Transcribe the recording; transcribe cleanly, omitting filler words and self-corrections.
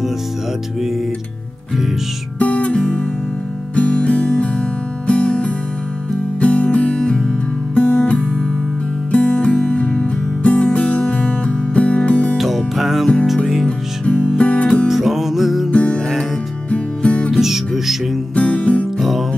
Thought we'd kiss. Tall palm trees, the promenade, the swooshing of